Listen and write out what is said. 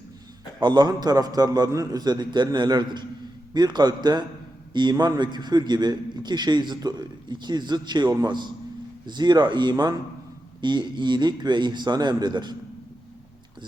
Allah'ın taraftarlarının özellikleri nelerdir? Bir kalpte iman ve küfür gibi iki zıt şey olmaz. Zira iman iyilik ve ihsanı emreder.